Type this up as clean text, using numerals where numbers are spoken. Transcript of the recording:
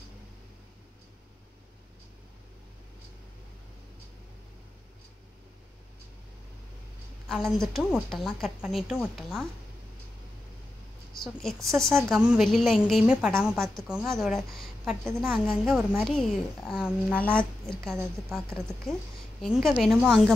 அளந்துட்டும் ஒட்டலாம், கட் பண்ணிட்டும் ஒட்டலாம். ஸோ எக்ஸஸாக கம் வெளியில் எங்கேயுமே படாமல் பார்த்துக்கோங்க. அதோட பட்டதுன்னா அங்கங்கே ஒரு மாதிரி நல்லா இருக்காது அது பார்க்குறதுக்கு. எங்கே வேணுமோ அங்கே.